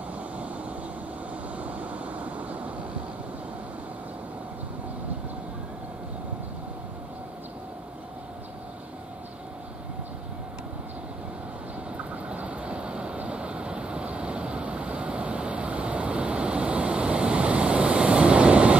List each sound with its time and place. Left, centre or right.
1.6 s vehicle: right
12.3 s vehicle: right